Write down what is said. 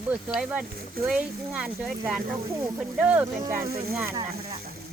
เบอร์สวยว่าสวยงานสวยการพ่อคู่เพิ่นเด้อเป็นการเป็นงานนะ